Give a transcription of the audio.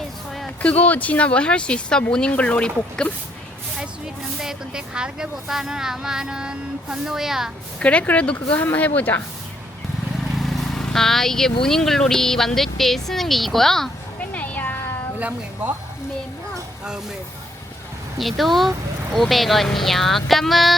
그거 진아 뭐 할 수 있어? Morning glory 볶음? 할 수 있는데 근데 가게보다는 아마는 별로야. 그래? 그래도 그거 한번 해보자. 아, 이게 morning glory 만들 때 쓰는 게 이거야? Cái này 15 ngàn bó. Mềm đúng không? Ờ, mềm. 얘도 500원이요. 까무.